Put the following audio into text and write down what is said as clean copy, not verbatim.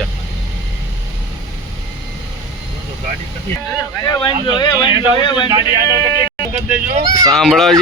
સાંભળો.